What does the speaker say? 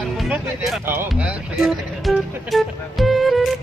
Oo.